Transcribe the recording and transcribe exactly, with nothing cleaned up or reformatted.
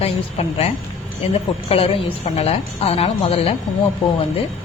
தான் யூஸ் பண்ணுறேன். எந்த ஃபுட் கலரும் யூஸ் பண்ணலை. அதனால் முதல்ல குங்குமப்பூ வந்து.